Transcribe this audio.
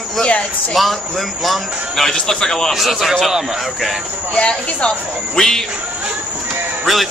Yeah, it's long, limb, long. No, he just looks like a llama. He just looks like a llama. Okay. Yeah, he's awful. We really